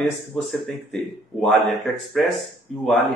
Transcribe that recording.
Que você tem que ter o AliExpress e o Ali.